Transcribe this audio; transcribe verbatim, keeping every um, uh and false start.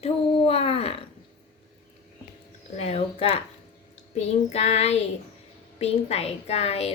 ถั่ว แล้วก็ ปิ้งไก่ ปิ้งไตไก่.